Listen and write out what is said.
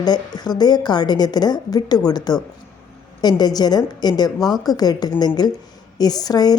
ഹൃദയകാഠിന്യത്തിന് വിട്ടുകൊടുത്തു. എന്റെ ജനം എന്റെ വാക്ക് കേട്ടിരുന്നെങ്കിൽ, ഇസ്രായേൽ.